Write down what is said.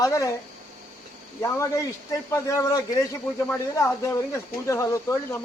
ಆದರೆ ಯಾವಾಗ ಇಷ್ಟಪ್ಪ ದೇವರ ಗಿರೇಶಿ ಪೂಜೆ ಮಾಡಿದರೆ ಆ ದೇವರಿಗೆ ಪೂಜೆ ಸಲ್ಲುತ್ತೋ ನಮ್ಮ.